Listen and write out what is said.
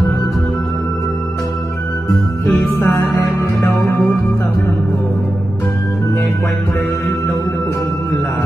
Khi xa em đau buốt tâm hồn, nghe quanh đây đâu cũng là.